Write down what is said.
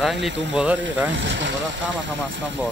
Rangli tumbalar, rangsiz tumbalar hammasidan bor.